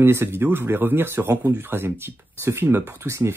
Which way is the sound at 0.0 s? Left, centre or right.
Right.